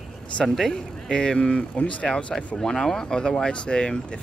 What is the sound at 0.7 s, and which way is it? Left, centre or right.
Speech, centre.